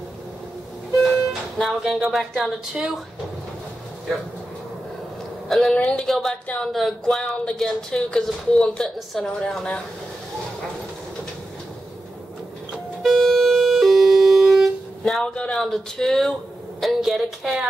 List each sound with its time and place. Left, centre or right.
1.6 s speech: centre
5.5 s speech: centre
6.4 s speech: centre
6.7 s speech: centre
13.0 s music: centre
15.0 s speech: centre